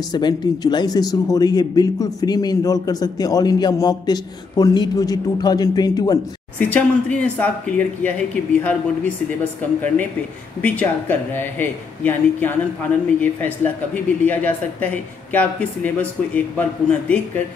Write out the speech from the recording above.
17 जुलाई से शुरू हो रही है, बिल्कुल फ्री में इनरोल कर सकते हैं। All India mock test for NEET UG 2021। शिक्षा मंत्री ने साफ क्लियर किया है कि बिहार बोर्ड भी सिलेबस कम करने पे विचार कर रहा है, यानी कि आनन फानन में ये फैसला कभी भी लिया जा सकता है कि आपके सिलेबस को एक बार पुनः देखकर।